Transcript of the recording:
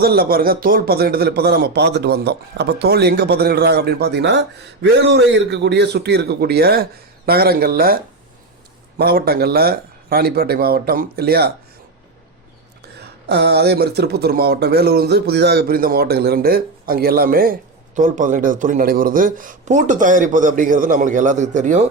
முதல்ல பாருங்கள், தோல் பதனிடுதல் இப்போ தான் நம்ம பார்த்துட்டு வந்தோம். அப்போ தோல் எங்கே பதனிடுறாங்க அப்படின்னு பார்த்தீங்கன்னா, வேலூரை இருக்கக்கூடிய சுற்றி இருக்கக்கூடிய நகரங்களில், மாவட்டங்களில், ராணிப்பேட்டை மாவட்டம் இல்லையா, அதே மாதிரி திருப்பத்தூர் மாவட்டம், வேலூர் வந்து புதிதாக பிரிந்த மாவட்டங்கள் இரண்டு, அங்கே எல்லாமே தோல் பதனிடுதல் தொழில் நடைபெறுது. பூட்டு தயாரிப்பது அப்படிங்கிறது நம்மளுக்கு எல்லாத்துக்கும் தெரியும்.